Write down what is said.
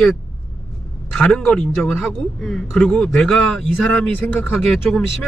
다른 걸 인정을 하고 그리고 내가 이 사람이 생각하기에 조금 심해.